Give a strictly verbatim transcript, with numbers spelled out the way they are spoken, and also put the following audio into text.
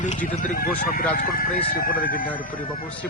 Jitendra Goswami, Rajkot press reporter, Girnar Puri Bapu. Shri.